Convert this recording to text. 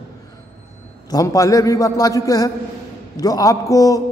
तो हम पहले भी बतला चुके हैं, जो आपको।